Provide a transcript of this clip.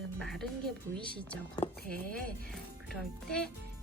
마른 게 보이시죠? 겉에. 그럴 때.